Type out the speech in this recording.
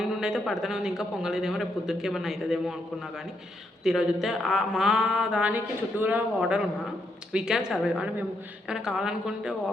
నుండి అయితే పడుతూనే ఉంది, ఇంకా పొంగలేదేమో, రేపు పొద్దున్నకి ఏమన్నా అవుతుందేమో అనుకున్నా. కానీ తీరా చూస్తే మా దానికి చుట్టూరా వాటర్ ఉన్నా we can survive. అంటే మేము ఏమైనా కావాలనుకుంటే.